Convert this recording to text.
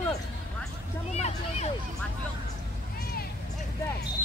Chama o Matheus aí. Matheus.